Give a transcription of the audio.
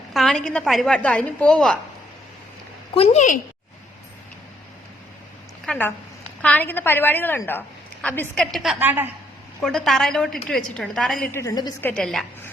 കാണിക്കുന്ന പരിപാടി അതിന് പോവാ കുഞ്ഞി. കണ്ടോ കാണിക്കുന്ന പരിപാടികളുണ്ടോ? ആ ബിസ്ക്കറ്റ് കൊണ്ട് തറയിലോട്ട് ഇട്ട് വെച്ചിട്ടുണ്ട്, തറയിലിട്ടിട്ടുണ്ട് ബിസ്ക്കറ്റ് എല്ലാം.